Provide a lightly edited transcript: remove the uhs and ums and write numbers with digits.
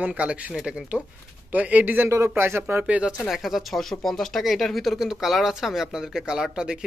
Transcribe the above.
Collection এটা কিন্তু। তো এই ডিজাইনটারও প্রাইস আপনারা পেয়ে যাচ্ছেন 1650 টাকা। এটার ভিতরে কিন্তু কালার আছে, আমি আপনাদেরকে কালারটা দেখিয়ে।